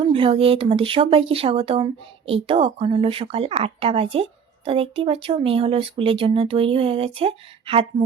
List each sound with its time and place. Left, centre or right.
0.0 s speech: right